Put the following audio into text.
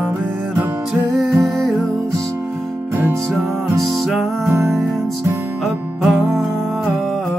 Up tails, heads on a science apart.